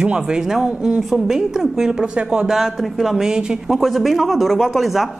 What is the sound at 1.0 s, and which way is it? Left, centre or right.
A woman's voice, centre.